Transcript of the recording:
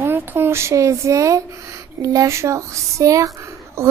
Rentrant chez elle, la sorcière.